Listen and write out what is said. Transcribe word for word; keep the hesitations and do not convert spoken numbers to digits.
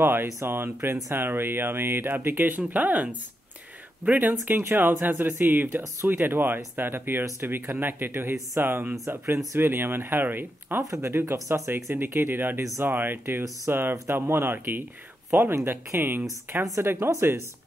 Advice on Prince Henry amid abdication plans. Britain's King Charles has received sweet advice that appears to be connected to his sons Prince William and Harry after the Duke of Sussex indicated a desire to serve the monarchy following the king's cancer diagnosis.